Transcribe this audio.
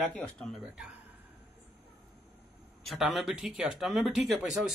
जाके अष्टम में बैठा, छठा में भी ठीक है, अष्टम में भी ठीक है, पैसा।